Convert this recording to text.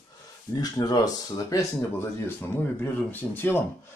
лишний раз запястье не было задействовано, мы вибрируем всем телом.